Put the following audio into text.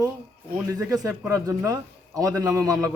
ও নিজেকে সেভ করার জন্য আমাদের নামে মামলা।